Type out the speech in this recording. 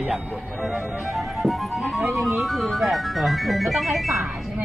อยากกดมา แล้วอย่างนี้คือแบบหนูไม่ต้องให้ฝาใช่ไหม